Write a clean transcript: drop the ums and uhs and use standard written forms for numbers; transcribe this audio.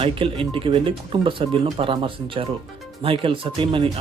Michael ఇంటికి వెళ్లి కుటుంబ సభ్యులను పరామర్శించారు. మైకేల్ సతీమణి